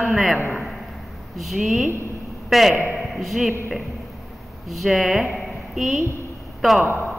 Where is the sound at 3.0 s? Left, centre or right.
Centre.